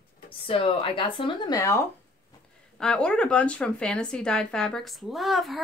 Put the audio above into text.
So I got some in the mail. I ordered a bunch from Fantasy Dyed Fabrics. Love her.